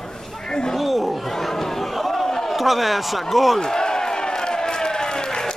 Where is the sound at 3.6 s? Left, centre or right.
Left.